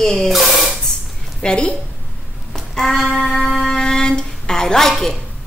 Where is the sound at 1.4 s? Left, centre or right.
Centre.